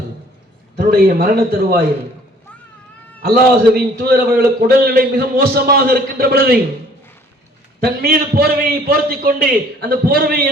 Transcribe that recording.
தன்னுடைய மரண தருவாயில் அல்லாஹுவின் தூதர் அவர்களுக்கு உடல்நிலை மிக மோசமாக இருக்கின்ற பொழுது தன் மீது போர்வையை போர்த்திக் கொண்டு அந்த போர்வையை